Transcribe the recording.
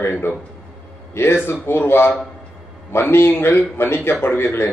வேண்டும். இயேசு கூறுவார், மன்னியுங்கள், மன்னிக்கப்படுவீர்கள்.